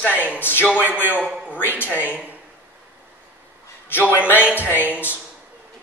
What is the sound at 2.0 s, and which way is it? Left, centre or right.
Speech, right.